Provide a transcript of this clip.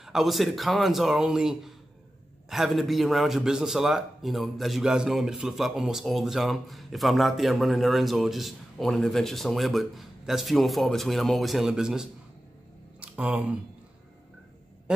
I would say the cons are only having to be around your business a lot. You know, as you guys know, I'm at FlipFlop almost all the time. If I'm not there, I'm running errands or just on an adventure somewhere, but that's few and far between. I'm always handling business. And